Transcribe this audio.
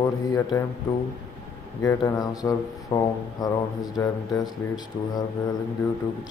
He attempts to get an answer from her on his driving test leads to her failing due to.